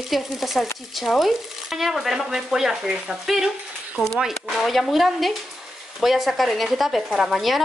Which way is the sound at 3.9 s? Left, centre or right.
Centre.